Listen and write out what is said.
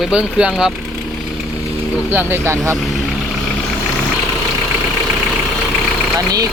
ไปเบิ้งเครื่องครับ ดูเครื่องด้วยกันครับ คันนี้